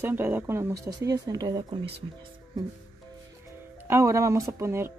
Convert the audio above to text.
Se enreda con las mostacillas, se enreda con mis uñas. Ahora vamos a poner